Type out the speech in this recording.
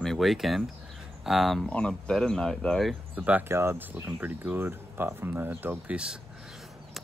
My weekend. On a better note though, the backyard's looking pretty good, apart from the dog piss.